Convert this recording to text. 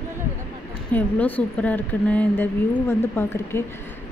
எவ்வளோ சூப்பராக இருக்குன்னு இந்த வியூ வந்து பார்க்குறக்கே.